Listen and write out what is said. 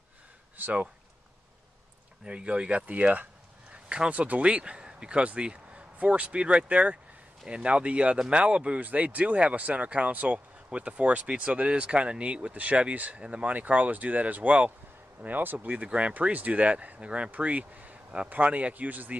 So there you go. You got the console delete because the 4-speed right there. And now the Malibus, they do have a center console with the 4-speed, so that is kind of neat with the Chevys, and the Monte Carlos do that as well. And I also believe the Grand Prix do that. The Grand Prix Pontiac uses the